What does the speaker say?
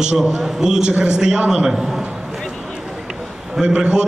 Що, будучи християнами, ми приходимо.